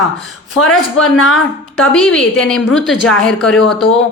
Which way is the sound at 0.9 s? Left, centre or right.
Left.